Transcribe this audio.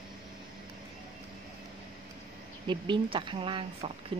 ริบบิ้นจากข้างล่างสอดขึ้น